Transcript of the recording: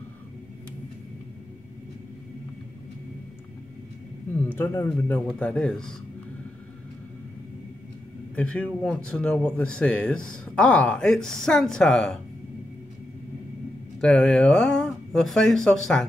Don't even know what that is. If you want to know what this is, it's Santa. There you are, the face of Santa.